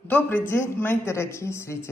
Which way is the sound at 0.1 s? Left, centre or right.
Centre.